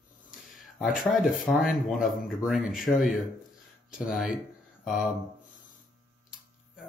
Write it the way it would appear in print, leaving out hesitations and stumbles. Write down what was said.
I tried to find one of them to bring and show you tonight.